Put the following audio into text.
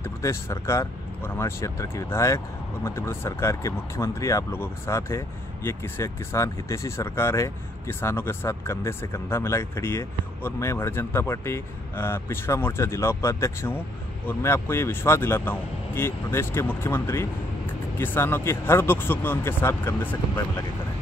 मध्य प्रदेश सरकार और हमारे क्षेत्र के विधायक और मध्य प्रदेश सरकार के मुख्यमंत्री आप लोगों के साथ है। ये किसान हितैषी सरकार है, किसानों के साथ कंधे से कंधा मिला के खड़ी है। और मैं भारतीय जनता पार्टी पिछड़ा मोर्चा जिला उपाध्यक्ष हूँ और मैं आपको ये विश्वास दिलाता हूँ कि प्रदेश के मुख्यमंत्री किसानों की हर दुख सुख में उनके साथ कंधे से कंधा मिला के खड़े हैं।